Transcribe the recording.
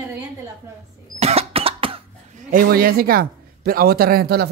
Reviente la flor así. Ey, vos, Jessica, pero a vos te reventó la flor.